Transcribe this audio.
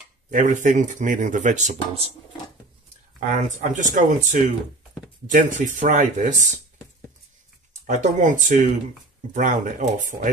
Everything meaning the vegetables. And I'm just going to gently fry this. I don't want to brown it off or